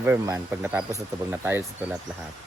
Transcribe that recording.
Man, pag natapos na to, pag na-tiles na to lahat-lahat.